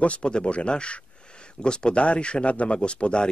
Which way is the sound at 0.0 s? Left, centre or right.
Left.